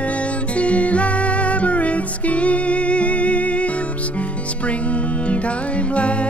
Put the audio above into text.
Elaborate schemes, springtime.